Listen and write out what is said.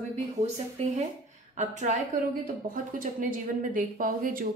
भी हो सकते हैं। आप ट्राई करोगे तो बहुत कुछ अपने जीवन में देख पाओगे जो।